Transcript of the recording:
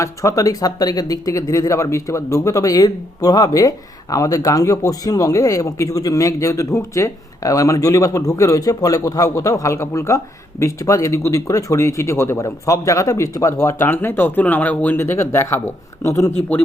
6 তারিখ 7 তারিখের দিক থেকে ধীরে ধীরে আবার বৃষ্টিপাত ঢুকবে। তবে এর প্রভাবে আমাদের গাঙ্গেয় পশ্চিমবঙ্গে এবং কিছু কিছু মেঘ যেহেতু ঢুকছে, মানে জলীয় বাষ্প ঢুকে রয়েছে, ফলে কোথাও কোথাও হালকা ফুলকা বৃষ্টিপাত এদিক ওদিক করে ছড়িয়ে ছিটিয়ে হতে পারে। সব জায়গাতে বৃষ্টিপাত হওয়ার চান্স নেই। তো চলুন আমরা উইন্ডো থেকে দেখাবো নতুন কি।